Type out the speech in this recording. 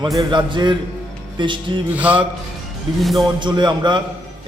আমাদের রাজ্যের 23টি বিভাগ বিভিন্ন অঞ্চলে আমরা।